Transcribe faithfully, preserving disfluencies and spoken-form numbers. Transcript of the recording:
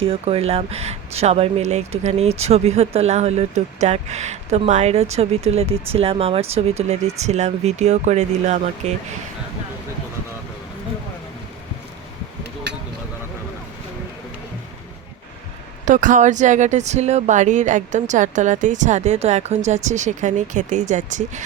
করলাম, সবাই মিলে একটুখানি ছবিও তোলা হলো টুকটাক। তো মায়েরও ছবি তুলে দিচ্ছিলাম, আমার ছবি তুলে দিচ্ছিলাম, ভিডিও করে দিল আমাকে। তো খাওয়ার জায়গাটা ছিল বাড়ির একদম চারতলাতেই ছাদে। তো এখন যাচ্ছি সেখানেই খেতেই যাচ্ছি।